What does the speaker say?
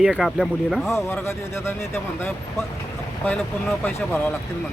आहे का आपल्या मुलीला? हो, वर्गात येऊ देत आणि ते म्हणताय पहिले पूर्ण पैसे भरावे लागतील.